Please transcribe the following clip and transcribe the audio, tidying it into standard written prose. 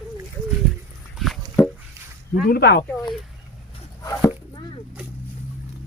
อยู่ดูหรือเปล่า จอย มาก